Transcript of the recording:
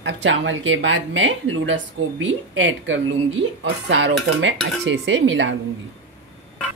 अब चावल के बाद मैं नूडल्स को भी ऐड कर लूँगी और सारों को मैं अच्छे से मिला लूँगी।